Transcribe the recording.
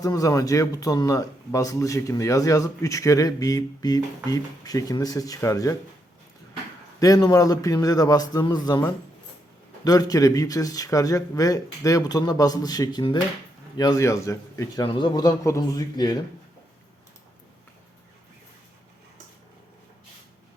Bastığımız zaman C butonuna basılı şeklinde yazı yazıp 3 kere bip bip bip şeklinde ses çıkaracak. D numaralı pilimize de bastığımız zaman 4 kere bip sesi çıkaracak ve D butonuna basılı şeklinde yazı yazacak ekranımıza. Buradan kodumuzu yükleyelim.